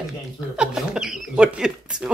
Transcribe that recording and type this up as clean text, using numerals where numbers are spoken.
What are you doing?